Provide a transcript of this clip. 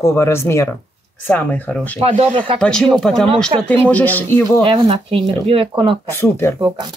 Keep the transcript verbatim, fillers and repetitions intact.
Размера. Самый хороший. Pa dobro, kako Почему? Потому что ты можешь его. Evo, na primjer, bio je ko nokat. Супер. Boga.